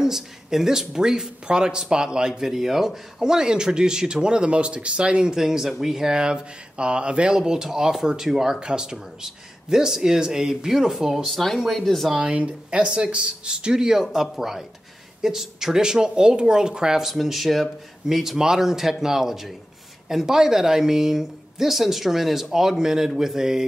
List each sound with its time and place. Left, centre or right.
0.0 s speech: centre
5.4 s speech: centre
11.3 s speech: centre
12.2 s speech: right
17.0 s speech: centre